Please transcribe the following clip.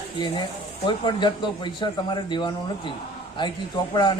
એને કોઈ પણ જાતનો પૈસા તમારે દેવાનો નથી. અહીંથી ચોપડા.